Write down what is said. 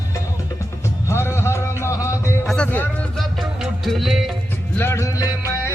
हर हर महादेव. असंच घे. गरजत उठले, लढले.